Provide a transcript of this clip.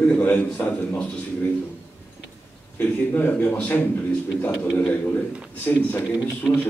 Sapete qual è stato il nostro segreto? Perché noi abbiamo sempre rispettato le regole senza che nessuno ci